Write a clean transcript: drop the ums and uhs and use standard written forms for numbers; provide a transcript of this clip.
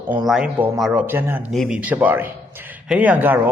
Online ပေါ်မှာတော့ ပျံ့နှံ့နေပြီဖြစ်ပါတယ်။ ဟိန်းရန်ကတော့